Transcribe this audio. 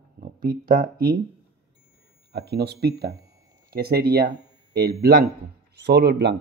No pita y aquí nos pita, que sería el blanco, solo el blanco.